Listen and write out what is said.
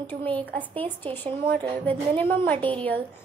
To make a space station model with minimum material.